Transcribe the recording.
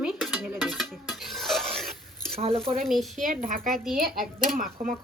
আমি ঢেলে দিচ্ছি। ভালো করে মিশিয়ে ঢাকা দিয়ে একদম মাখো মাখো।